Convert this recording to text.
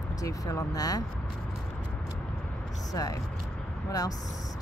I do feel on there. So, what else?